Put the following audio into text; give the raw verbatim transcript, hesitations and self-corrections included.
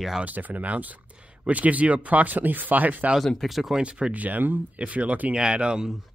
Here how it's different amounts, which gives you approximately five thousand pixel coins per gem if you're looking at um.